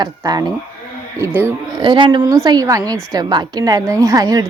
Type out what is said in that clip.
വറുത്താണ്. ഇത് 2-3 ദിവസമായി വാങ്ങി വെച്ചിട്ട് ബാക്കി ഉണ്ടായിരുന്നത് ഞാനും.